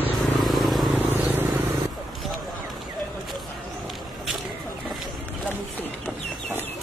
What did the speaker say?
เรามีสี่คน